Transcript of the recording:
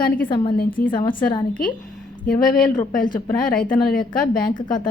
దానికి సంబంధించి సంవత్సరానికి 20,000 రూపాయల చొప్పున రైతన్నల యొక్క బ్యాంకు ఖాతా.